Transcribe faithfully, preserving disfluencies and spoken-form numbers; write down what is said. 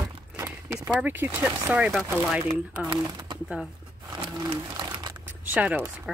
These barbecue chips, sorry about the lighting, um, the um, shadows are